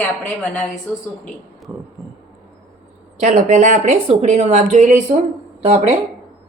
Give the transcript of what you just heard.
આપણે બનાવીશું સુખડી. ચાલો, પહેલાં આપણે સુખડીનું માપ જોઈ લઈશું. તો આપણે